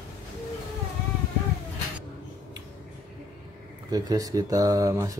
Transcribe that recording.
Oke guys, kita masuk.